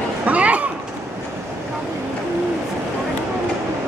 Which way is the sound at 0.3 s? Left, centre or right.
Right.